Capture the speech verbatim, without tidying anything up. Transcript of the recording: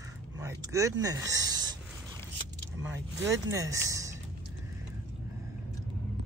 My goodness. My goodness.